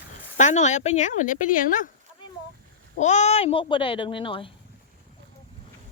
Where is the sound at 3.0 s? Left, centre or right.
Centre.